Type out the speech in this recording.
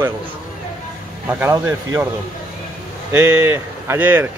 Bacalao de fiordo. Ayer.